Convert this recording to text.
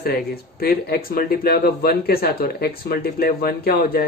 रहेगी। फिर x multiply होगा 1 के साथ और x multiply 1 क्या हो जाएगा?